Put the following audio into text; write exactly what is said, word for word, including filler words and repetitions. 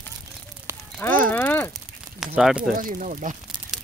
ہاں ہاں۔ سٹھ تے۔